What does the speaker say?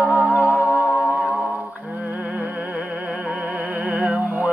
You came.